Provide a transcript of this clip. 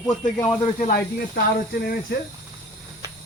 উপর থেকে আমাদের হচ্ছে লাইটিংয়ের তার হচ্ছে নেমেছে।